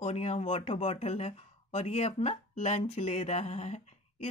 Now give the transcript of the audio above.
और यहाँ water bottle है और ये अपना लंच ले रहा है।